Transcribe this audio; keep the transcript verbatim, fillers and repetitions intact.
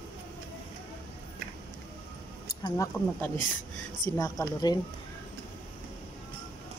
Hangakon man tadi sinaka Loren.